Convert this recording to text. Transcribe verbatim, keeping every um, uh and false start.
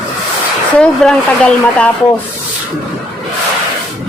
Sobrang tagal matapos.